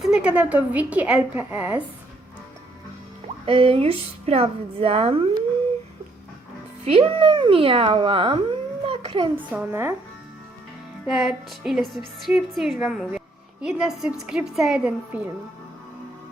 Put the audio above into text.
Następny kanał to Wiki LPS. Już sprawdzam. Filmy miałam nakręcone. Lecz ile subskrypcji, już wam mówię. Jedna subskrypcja, jeden film.